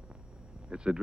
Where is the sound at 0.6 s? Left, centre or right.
Right.